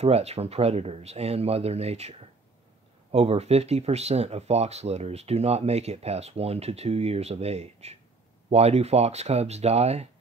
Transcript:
Threats from predators and Mother Nature. Over 50% of fox litters do not make it past 1 to 2 years of age. Why do fox cubs die?